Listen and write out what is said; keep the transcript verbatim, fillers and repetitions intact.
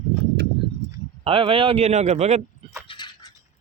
હવે વયો ગયો ને અગર ભગત.